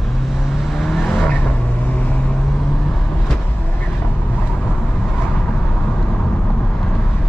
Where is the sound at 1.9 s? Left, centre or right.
Left.